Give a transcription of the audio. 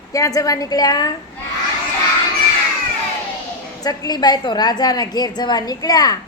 ક્યાં જવા નીકળ્યા? ચકલીબાઈ તો રાજાના ઘેર જવા નીકળ્યા.